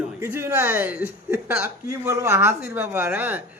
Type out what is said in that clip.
কিছুই নয়। কি বলবো, হাসির ব্যাপার। হ্যাঁ।